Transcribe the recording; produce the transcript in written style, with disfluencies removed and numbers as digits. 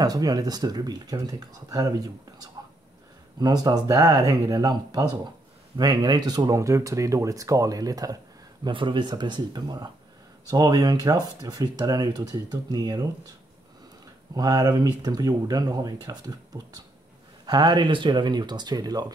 Här så vi gör en lite större bild kan vi tänka oss att här har vi jorden så. Och någonstans där hänger det en lampa så. Nu hänger det inte så långt ut så det är dåligt skalenligt här. Men för att visa principen bara. Så har vi ju en kraft. Jag flyttar den utåt, hitåt, neråt. Och här har vi mitten på jorden, då har vi en kraft uppåt. Här illustrerar vi Newtons tredje lag.